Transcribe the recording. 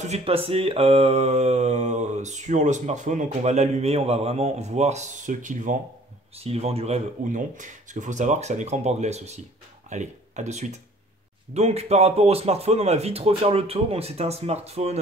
Tout de suite passer sur le smartphone, donc on va l'allumer, on va vraiment voir ce qu'il vend, s'il vend du rêve ou non. Parce qu'il faut savoir que c'est un écran borderless aussi. Allez, à de suite. Donc par rapport au smartphone, on va vite refaire le tour. Donc c'est un smartphone